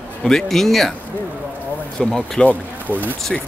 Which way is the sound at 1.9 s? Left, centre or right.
Centre.